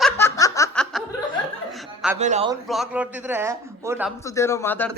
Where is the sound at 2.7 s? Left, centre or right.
Centre.